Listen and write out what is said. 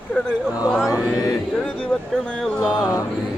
എഴുതി വെക്കണേ അല്ലാ.